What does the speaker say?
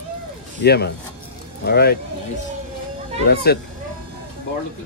Yeah, man. All right. Nice. So that's it. Bar looking.